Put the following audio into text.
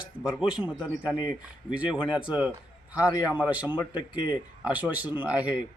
भरघोस मताने त्यांनी विजय होण्याचं फार हे आम्हाला 100% आश्वासन आहे.